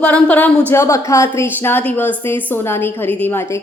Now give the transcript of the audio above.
પરંપરા મુજબ અખાત્રીજના દિવસે સોનાની ખરીદી માટે.